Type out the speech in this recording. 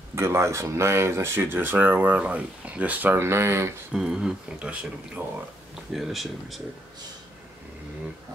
Get like some names and shit just everywhere, like just certain names. I think that shit'll be hard. Yeah, that shit be sick.